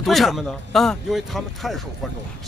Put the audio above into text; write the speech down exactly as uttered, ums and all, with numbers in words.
独唱为什么呢？啊，因为他们太受观众。